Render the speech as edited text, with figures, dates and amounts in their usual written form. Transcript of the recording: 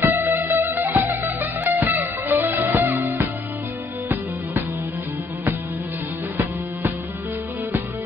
(no speech)